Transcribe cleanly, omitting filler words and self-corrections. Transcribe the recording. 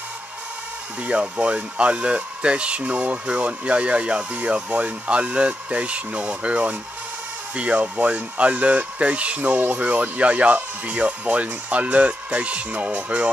Wir wollen alle Techno hören, ja, ja, ja, wir wollen alle Techno hören. Wir wollen alle Techno hören, ja, ja, wir wollen alle Techno hören.